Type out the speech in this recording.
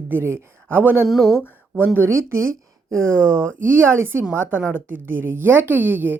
ಅವನನ್ನು ಒಂದು ರೀತಿ ಹೀಯಾಳಿಸಿ ಮಾತನಾಡುತ್ತಿದ್ದೀರಿ. ಯಾಕೆ ಹೀಗೆ?